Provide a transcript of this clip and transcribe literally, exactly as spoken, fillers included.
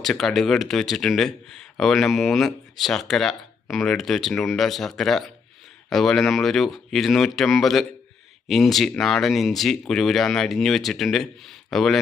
കുറച്ച് കടുക് എടുത്ത് വെച്ചിട്ടുണ്ട്. അതുപോലെ തന്നെ മൂന്ന് ശർക്കര നമ്മൾ എടുത്ത് വെച്ചിട്ടുണ്ട്, ഉണ്ട ശർക്കര. അതുപോലെ നമ്മളൊരു ഇരുന്നൂറ്റമ്പത് ഇഞ്ചി, നാടൻ ഇഞ്ചി കുരുകുരാന്ന് അരിഞ്ഞു വെച്ചിട്ടുണ്ട്. അതുപോലെ.